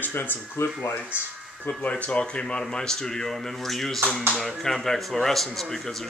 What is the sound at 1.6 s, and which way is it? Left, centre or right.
Speech, left.